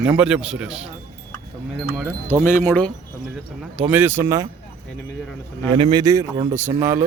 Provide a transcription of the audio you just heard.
Number చెప్పు సురేష్. 93 93 90 90 820 820.